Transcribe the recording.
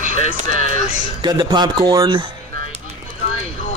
It says Got the popcorn.